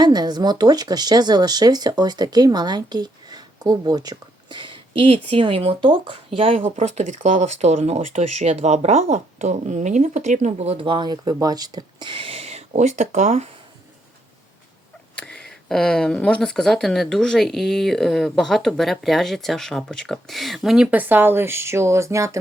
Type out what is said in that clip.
Мене з моточка ще залишився ось такий маленький клубочок. І цілий моток, я його просто відклала в сторону. Ось той, що я два брала, то мені не потрібно було два, як ви бачите. Ось така, можна сказати, не дуже і багато бере пряжі ця шапочка. Мені писали, що зняти